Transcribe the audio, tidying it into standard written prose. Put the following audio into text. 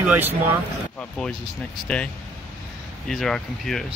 You guys tomorrow. Right, boys, it's next day. These are our computers.